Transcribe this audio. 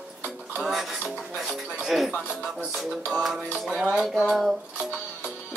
The club isn't the best place to find the lovers, so the bar is where I go.